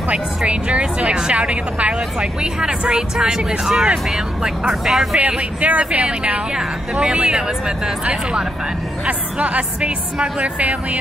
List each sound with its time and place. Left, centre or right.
0.1 s speech: centre
5.2 s speech: right